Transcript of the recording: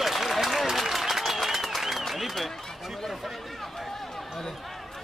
Felipe.